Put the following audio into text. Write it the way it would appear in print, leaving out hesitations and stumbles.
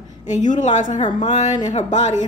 and utilizing her mind and her body.